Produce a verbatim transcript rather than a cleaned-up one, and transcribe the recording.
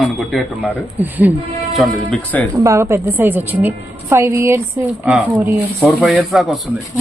నన్ను కొట్టేట్టున్నారు. చూడండి, ఇది బిగ్ సైజ్. బాగా పెద్ద సైజ్ వచ్చింది. Five years, four years. Four five years దాకా వస్తుంది.